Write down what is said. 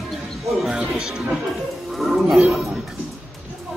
Austria.